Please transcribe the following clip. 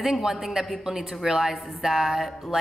I think one thing that people need to realize is that